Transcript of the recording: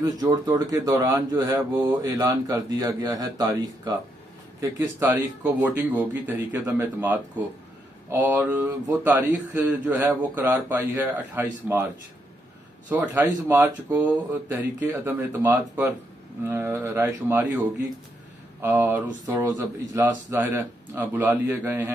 उस जोड़ तोड़ के दौरान जो है वो ऐलान कर दिया गया है तारीख का कि किस तारीख को वोटिंग होगी तहरीक अदम एतमाद को, और वो तारीख जो है वो करार पाई है 28 मार्च। सो 28 मार्च को तहरीक अदम एतमाद पर राय शुमारी होगी और उस रोज़ अब इजलास ज़ाहिर है बुला लिए गए हैं।